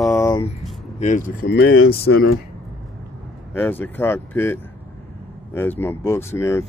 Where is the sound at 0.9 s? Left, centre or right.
Left.